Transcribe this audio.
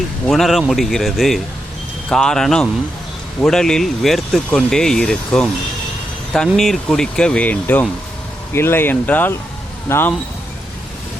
உணர முடிகிறது. காரணம், உடலில் வேர்த்து கொண்டே இருக்கும். தண்ணீர் குடிக்க வேண்டும். இல்லையென்றால் நாம்.